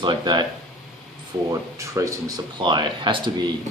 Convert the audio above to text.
Like that for tracing supply. It has to be